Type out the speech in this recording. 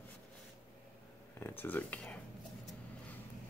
And Suzuki.